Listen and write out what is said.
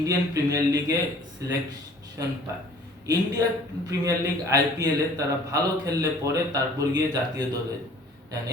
Indian premier লিগে selection পায়। India premier league আইপিএলে তারা ভালো খেললে পরে তারপর গিয়ে জাতীয় দলে।